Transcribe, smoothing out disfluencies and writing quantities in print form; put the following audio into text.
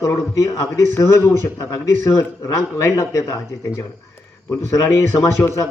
करोडपती अगदी सहज होऊ शकतात, अगदी सहज रांग लाईन लागते आता आज त्यांच्याकडे. परंतु सरांनी समाजसेवेचा.